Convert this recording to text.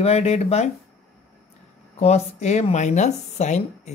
Divided by cos A minus sine A.